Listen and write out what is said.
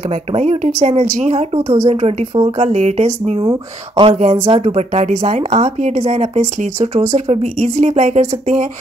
Welcome back to my YouTube channel. जी हाँ, 2024 का latest new organza dupatta design. आप ये डिज़ाइन अपने स्लीव्स और ट्राउज़र पर भी इजीली अप्लाई कर सकते हैं।